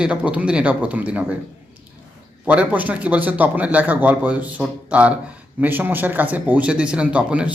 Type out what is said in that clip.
এটা প্রথম দিন, এটাও প্রথম দিন হবে। পরের প্রশ্ন কি বলছে? তপনের লেখা গল্প তার মেসোমশাইয়ের কাছে পৌঁছে দিয়েছিলেন তপনের।